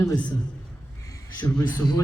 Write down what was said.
Щоб сьогодні.